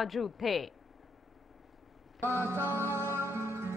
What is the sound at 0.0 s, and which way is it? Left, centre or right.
Speech, centre.